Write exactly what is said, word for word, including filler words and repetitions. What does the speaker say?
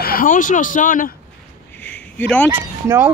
I want no sun. You don't know?